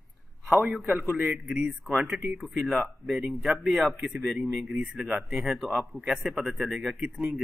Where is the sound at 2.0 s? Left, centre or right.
Right.